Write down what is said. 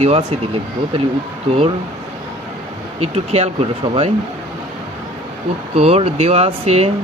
দেওয়া আছে দিয়ে লিখবো। তাহলে উত্তর একটু খেয়াল করো সবাই, উত্তর দেওয়া আছে।